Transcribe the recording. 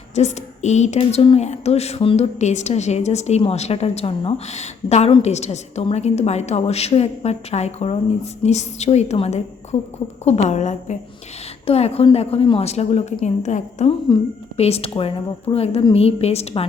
Just এইটার জন্য এত সুন্দর টেস্ট আসে, জাস্ট এই মশলাটার জন্য দারুণ টেস্ট আসে। তোমরা কিন্তু বাড়িতে অবশ্যই একবার ট্রাই করো, নিশ্চয়ই তোমাদের খুব খুব খুব ভালো লাগবে। তো এখন দেখো আমি মশলাগুলোকে কিন্তু একদম পেস্ট করে নেব, পুরো একদম মিহি পেস্ট বানিয়ে।